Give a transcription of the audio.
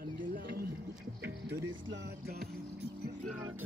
And the lamb to the slaughter.